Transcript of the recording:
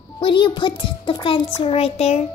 Would you put the fence right there?